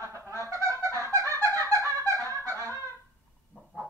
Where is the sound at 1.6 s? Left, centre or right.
Right.